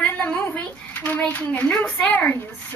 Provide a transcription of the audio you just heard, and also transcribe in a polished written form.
In the movie, we're making a new series.